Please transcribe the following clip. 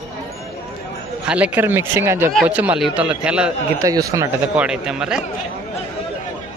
హల్లెక్కర్ mixing అని చెప్పుకోవచ్చు. మళ్ళీ యువతల తెల్ల గిత్త చూసుకున్నట్టయితే కోడైతే మరి.